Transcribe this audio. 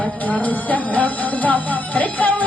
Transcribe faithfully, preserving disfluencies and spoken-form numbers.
Маруся, раз, два, три.